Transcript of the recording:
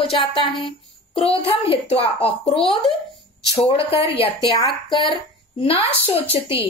जाता है। क्रोधम हित्वा, और क्रोध छोड़कर या त्याग कर, न शोचती।